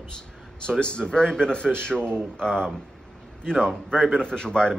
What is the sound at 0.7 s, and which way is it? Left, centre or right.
A man's voice, left.